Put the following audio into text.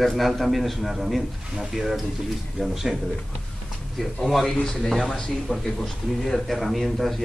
Pedernal también es una herramienta, una piedra que utiliza, ya lo sé, pero es decir, Homo habilis se le llama así porque construye herramientas y